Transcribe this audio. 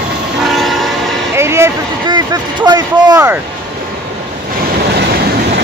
88, 53, 50, 24.